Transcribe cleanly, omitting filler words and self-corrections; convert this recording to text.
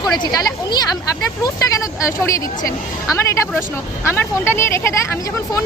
করেছি, তাহলে উনি আপনার প্রুফটা কেন সরিয়ে দিচ্ছেন? আমার এটা প্রশ্ন। আমার ফোনটা নিয়ে রেখে দেয়। আমি যখন ফোন